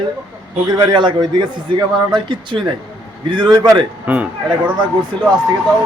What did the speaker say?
ফকিরবাড়ি এলাকা, ওইদিকে CC camera নাই, কিচ্ছুই নাই, ব্রিজের ওই পারে একটা ঘটনা ঘটছিল আজ থেকে তাও।